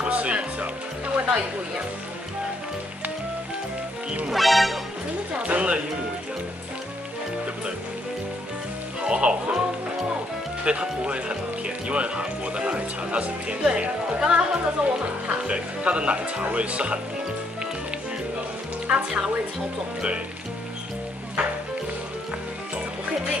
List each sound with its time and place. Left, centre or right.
0.0 s music: right
1.1 s speech: right
4.3 s music: centre
5.3 s speech: right
9.0 s speech: centre
10.6 s speech: right
18.9 s speech: right